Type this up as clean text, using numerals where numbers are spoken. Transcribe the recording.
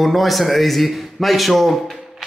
Nice and easy. Make sure